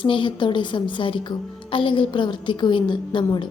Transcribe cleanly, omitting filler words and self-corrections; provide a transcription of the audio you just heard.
സ്നേഹത്തോടെ സംസാരിക്കൂ അല്ലെങ്കിൽ പ്രവർത്തിക്കൂ എന്ന് നമ്മോട്.